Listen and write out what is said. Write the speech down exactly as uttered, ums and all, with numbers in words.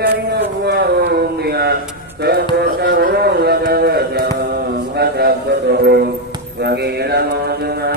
الله بها فبعده وثبتهم وثبتهم وقيل.